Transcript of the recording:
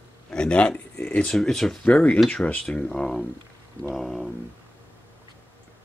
And that it's a very interesting.